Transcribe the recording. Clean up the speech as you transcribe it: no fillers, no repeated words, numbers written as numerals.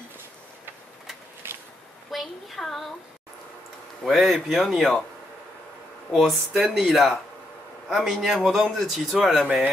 喂，你好。喂，皮欧尼哦，我是 Stanley 啦。啊，明年活动日期出来了没？